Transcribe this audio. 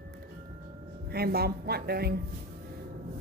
Hi Bob, what doing?